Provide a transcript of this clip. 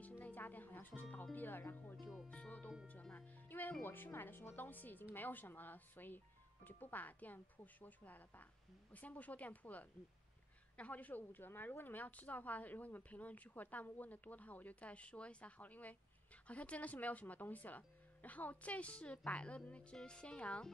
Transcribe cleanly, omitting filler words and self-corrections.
是那家店好像说是倒闭了，然后就所有都5折嘛。因为我去买的时候东西已经没有什么了，所以我就不把店铺说出来了吧。我先不说店铺了，然后就是5折嘛。如果你们要知道的话，如果你们评论区或者弹幕问的多的话，我就再说一下好了，因为好像真的是没有什么东西了。然后这是百乐的那只仙羊。